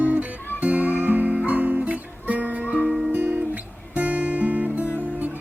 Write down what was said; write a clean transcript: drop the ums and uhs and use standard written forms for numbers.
(no speech)